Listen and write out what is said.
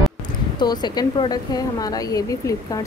तो second product है हमारा, ये भी फ्लिपकार्ट।